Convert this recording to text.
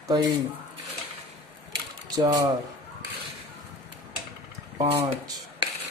3, 4, 5.